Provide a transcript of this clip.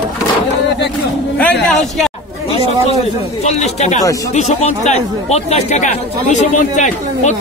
40 টাকা, 250, 50 টাকা, 250।